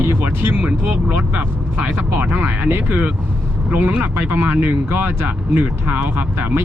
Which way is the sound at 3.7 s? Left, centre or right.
Right.